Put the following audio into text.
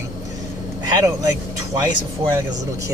I had it like twice before, like as a little kid.